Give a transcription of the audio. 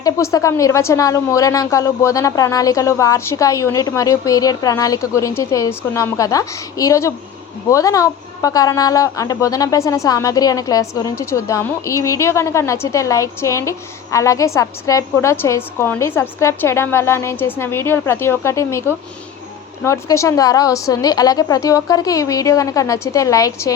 పాఠ్యపుస్తకం నిర్వచనాలు, మూలనాంకాలు, బోధన ప్రణాళికలు, వార్షిక యూనిట్ మరియు పీరియడ్ ప్రణాళిక గురించి తెలుసుకున్నాము కదా. ఈరోజు బోధన ఉపకరణాల అంటే బోధనాభ్యసన సామాగ్రి అనే క్లాస్ గురించి చూద్దాము. ఈ వీడియో కనుక నచ్చితే లైక్ చేయండి, అలాగే సబ్స్క్రైబ్ కూడా చేసుకోండి. సబ్స్క్రైబ్ చేయడం వల్ల నేను చేసిన వీడియోలు ప్రతి ఒక్కటి మీకు నోటిఫికేషన్ ద్వారా వస్తుంది. అలాగే ప్రతి ఒక్కరికి ఈ వీడియో కనుక నచ్చితే లైక్ చేయండి.